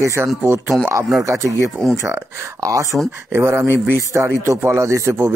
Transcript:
প্রথম আপনার কাছে গিয়ে পৌঁছায়। আসুন এবার আমি বিস্তারিত পলাদেশে প্রবেশ।